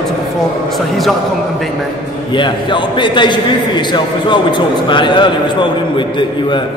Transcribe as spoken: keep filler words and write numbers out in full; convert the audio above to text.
To perform, so he's got to come and beat me. Yeah, yeah, a bit of deja vu for yourself as well. We talked about it earlier as well, didn't we? That you were.